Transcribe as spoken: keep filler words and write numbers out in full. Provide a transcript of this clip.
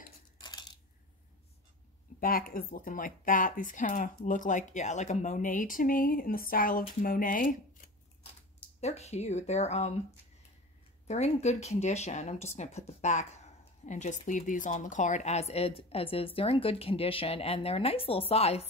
Back is looking like that. These kind of look like, yeah, like a Monet to me, in the style of Monet. They're cute. They're, um, they're in good condition. I'm just gonna put the back and just leave these on the card as is, as is. They're in good condition and they're a nice little size.